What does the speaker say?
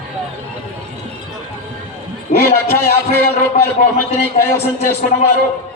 ఈ 1,50,000 రూపాయల బహుమతిని కైవసం చేసుకున్న వారు.